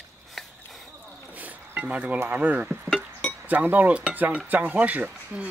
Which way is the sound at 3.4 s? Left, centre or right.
Right.